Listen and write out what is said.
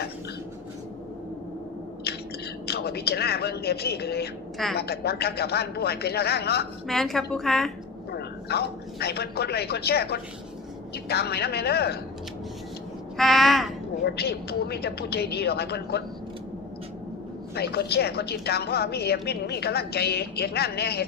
เขาก็พิจารณาเบิ่ง เอฟซีก็เลย ค่ะ มักกะจัดขัดกะผ่าน ปู่ให้เป็นแนวทางเนาะ แม่นค่ะปู่ค่ะ เอา ให้เพิ่นกดไลค์กดแชร์กดติดตามให้นำแน่เด้อ ค่ะ เอฟซีปู่มีแต่ผู้ใจดีดอก ให้เพิ่นกดไลค์กดแชร์กดติดตาม เพราะว่ามีแอดมินมีกำลังใจเฮ็ดงานแหน่ เฮ็ด